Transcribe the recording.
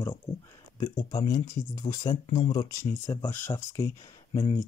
Roku, by upamiętnić 200. rocznicę warszawskiej mennicy.